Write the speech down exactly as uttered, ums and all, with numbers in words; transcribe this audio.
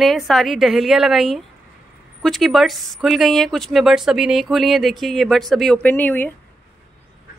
सारी डहलिया लगाई हैं, कुछ की बड्स खुल गई हैं, कुछ में बड्स अभी नहीं खुली हैं। देखिए ये बड्स अभी ओपन नहीं हुई है।